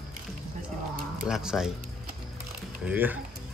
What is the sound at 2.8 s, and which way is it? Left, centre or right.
Speech, centre.